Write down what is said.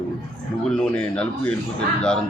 నువ్వుల నూనె నలుపు ఎలుపు తెలుపు దారం.